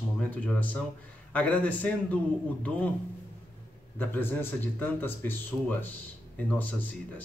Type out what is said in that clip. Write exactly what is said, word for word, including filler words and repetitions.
Momento de oração, agradecendo o dom da presença de tantas pessoas em nossas vidas.